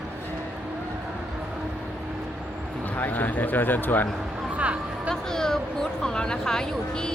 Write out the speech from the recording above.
ทิ้งท้ายเชิญชวน เชิญชวน ค่ะ ก็คือบูธของเรานะคะอยู่ที่